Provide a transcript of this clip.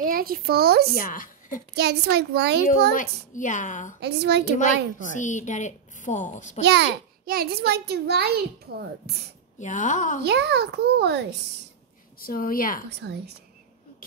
It actually falls? Yeah. Yeah, just like Ryan part. Yeah. And just like the Ryan part. See that it falls. But yeah, just like the Ryan part. Yeah. Yeah, of course. So yeah. Oh, sorry.